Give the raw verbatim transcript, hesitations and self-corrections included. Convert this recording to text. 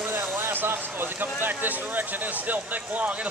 That last obstacle as he comes back this direction is still Nick Long.